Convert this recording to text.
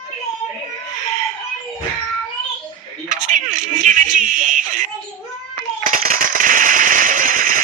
Energy.